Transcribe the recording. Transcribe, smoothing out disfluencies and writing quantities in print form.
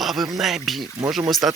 В небі. Можемо стати.